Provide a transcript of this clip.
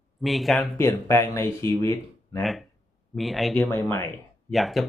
มีการเปลี่ยนแปลงในชีวิตนะ มีไอเดียใหม่ๆ อยากจะ